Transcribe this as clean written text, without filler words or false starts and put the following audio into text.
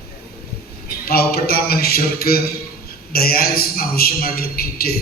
പാവപ്പെട്ട മനുഷ്യർക്ക് ഡയാലിസിന് ആവശ്യമായിട്ടുള്ള കിറ്റ്.